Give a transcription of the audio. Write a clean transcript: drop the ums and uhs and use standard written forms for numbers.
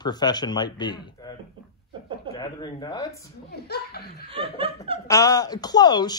Profession might be? Gathering nuts? Close.